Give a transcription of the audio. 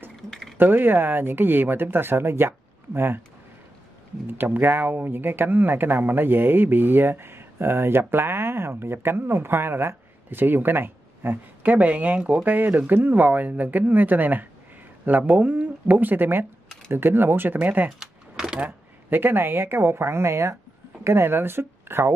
Tưới những cái gì mà chúng ta sợ nó dập, trồng rau những cái cánh này, cái nào mà nó dễ bị dập lá hoặc dập cánh bông hoa rồi đó thì sử dụng cái này. Cái bề ngang của cái đường kính vòi, đường kính trên này nè là 4 cm, đường kính là 4 cm ha. Đó. Thì cái này, cái bộ phận này á, cái này là xuất khẩu.